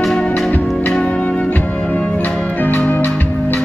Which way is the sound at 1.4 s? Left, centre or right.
Left.